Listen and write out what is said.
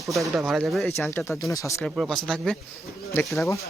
কোথায় কোথায় ভাড়া যাবে এই চ্যানেলটা তার জন্য সাবস্ক্রাইব করে পাশে থাকবে, দেখতে থাকো।